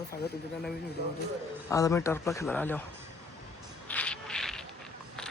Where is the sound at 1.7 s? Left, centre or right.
Centre.